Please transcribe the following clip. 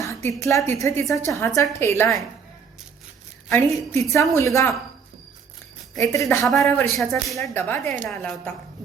तिथं तिचा चहाचा ठेला आहे आणि तिचा मुलगा काहीतरी 10-12 वर्षाचा तिला डबा द्यायला आला होता.